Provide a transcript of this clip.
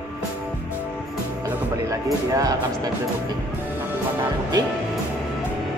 Lalu kembali lagi dia akan standby putih. Warna putih.